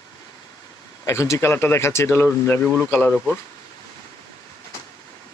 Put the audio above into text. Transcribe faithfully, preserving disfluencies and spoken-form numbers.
এখন যে কালারটা দেখাচ্ছি এটা হলো navy blue colour ওপর।